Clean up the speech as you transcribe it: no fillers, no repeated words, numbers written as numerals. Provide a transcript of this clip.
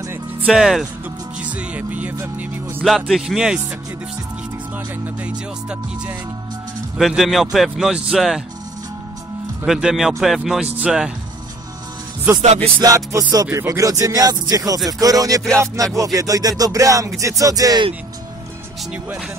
Cel. Dopóki żyję, bije we mnie miłość dla tych miejsc. A kiedy wszystkich tych zmagań nadejdzie ostatni dzień, będę miał pewność, że... Będę miał pewność, że zostawię ślad po sobie w ogrodzie miast, gdzie chodzę, w koronie prawd na głowie. Dojdę do bram, gdzie co dzień śniłem.